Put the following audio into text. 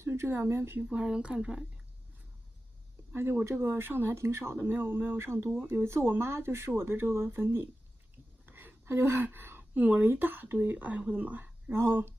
就这两边皮肤还是能看出来，而且我这个上的还挺少的，没有上多。有一次我妈就试我的这个粉底，她就抹了一大堆，哎呦我的妈呀！然后。